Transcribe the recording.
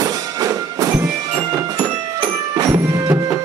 (no speech)